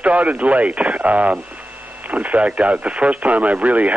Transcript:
Started late. In fact, the first time I really